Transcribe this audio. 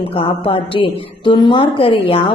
காப்பாற்றி துன்மார்க்கர்.